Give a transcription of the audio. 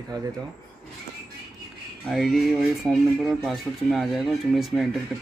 दिखा देता हूँ। आईडी और ये फॉर्म नंबर और पासवर्ड तुम्हें आ जाएगा और तुम्हें इसमें एंटर कर।